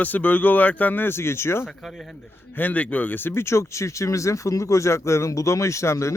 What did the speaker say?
Burası bölge olaraktan neresi geçiyor? Sakarya Hendek. Hendek bölgesi. Birçok çiftçimizin fındık ocaklarının budama işlemlerini